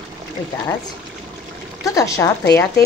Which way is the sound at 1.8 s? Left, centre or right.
Centre.